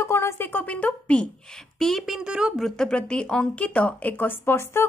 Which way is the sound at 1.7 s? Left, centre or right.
Centre.